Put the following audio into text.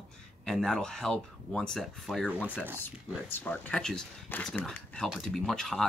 and that'll help once that fire, once that spark catches, it's going to help it to be much hotter.